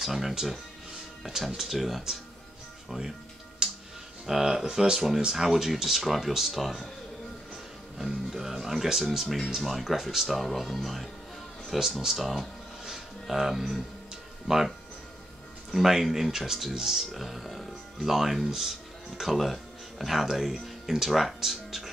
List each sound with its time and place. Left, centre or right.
0.0 s speech: centre
3.6 s music: centre
4.3 s speech: centre
8.0 s speech: centre
12.8 s a sound: centre
15.7 s speech: centre